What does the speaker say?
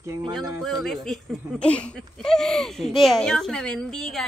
Yo no puedo decir. Sí. Dios me bendiga.